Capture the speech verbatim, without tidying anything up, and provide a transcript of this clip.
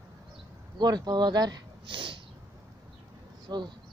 Город Павлодар. Сол.